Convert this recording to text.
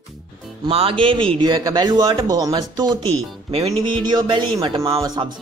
මාගේ වීඩියෝ එක බැලුවාට බොහොම ස්තුතියි. මෙවැනි වීඩියෝ බැලීමට මාව.